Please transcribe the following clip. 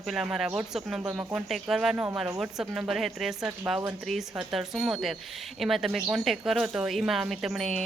પહેલાં અમારા વોટ્સઅપ નંબરમાં કોન્ટેક કરવાનો. અમારો વોટ્સઅપ નંબર છે 6352301774. એમાં તમે કોન્ટેક કરો તો એમાં અમે તમને.